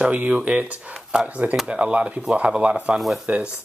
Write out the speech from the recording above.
Show you it because I think that a lot of people will have a lot of fun with this.